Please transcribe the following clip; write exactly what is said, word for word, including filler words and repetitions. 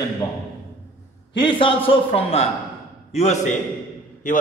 He is also from uh, U S A. He was